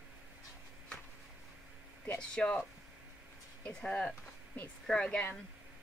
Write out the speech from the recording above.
Gets shot, is hurt, meets the crow again.